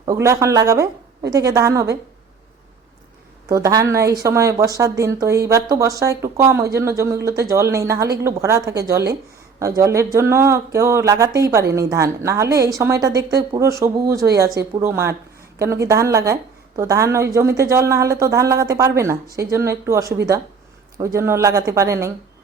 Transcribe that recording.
ওগুলো এখন লাগাবে, ওই থেকে ধান হবে। তো ধান এই সময় বর্ষার দিন, তো এইবার তো বর্ষা একটু কম, ওই জন্য জমিগুলোতে জল নেই, নাহলে এগুলো ভরা থাকে জলে। জলের জন্য কেউ লাগাতেই পারেনি ধান, নাহলে এই সময়টা দেখতে পুরো সবুজ হয়ে আছে পুরো মাঠ, কেন কি ধান লাগায়। তো ধান ওই জমিতে জল না হলে তো ধান লাগাতে পারবে না, সেই জন্য একটু অসুবিধা, ওই জন্য লাগাতে পারে নাই।